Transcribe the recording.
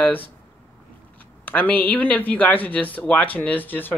I mean, even if you guys are just watching this just for